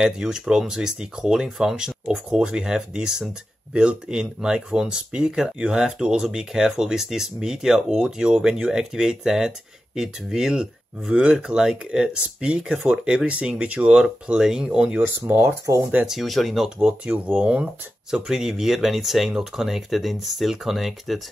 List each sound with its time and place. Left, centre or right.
0.0 s speech: centre
15.3 s speech: right
16.1 s speech: centre
16.8 s speech: right; by 21.2 s centre